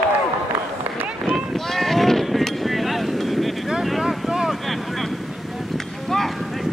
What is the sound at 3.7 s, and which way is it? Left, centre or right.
Vehicle, centre.